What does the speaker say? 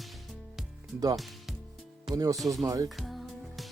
Да, вони осознають.